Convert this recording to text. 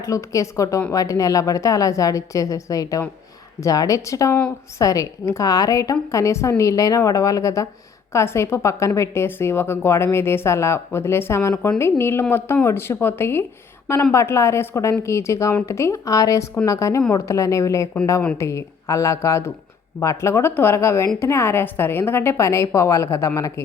బట్టలు ఉతికేసుకోవటం, వాటిని ఎలా పడితే అలా జాడిచ్చేసేసేయటం. జాడించడం సరే, ఇంకా ఆరేయటం కనీసం నీళ్ళైనా వడవాలి కదా. కాసేపు పక్కన పెట్టేసి ఒక గోడ మీద వేసి అలా వదిలేసామనుకోండి, నీళ్ళు మొత్తం ఒడిచిపోతాయి. మనం బట్టలు ఆరేసుకోవడానికి ఈజీగా ఉంటుంది. ఆరేసుకున్నా కానీ ముడతలు అనేవి లేకుండా ఉంటాయి. అలా కాదు, బట్టలు కూడా త్వరగా వెంటనే ఆరేస్తారు, ఎందుకంటే పని అయిపోవాలి కదా మనకి.